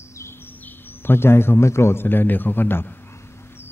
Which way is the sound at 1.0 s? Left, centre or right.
Left.